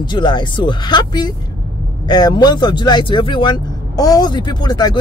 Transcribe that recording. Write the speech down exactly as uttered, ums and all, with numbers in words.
July. So happy uh, month of July to everyone. All the people that are going.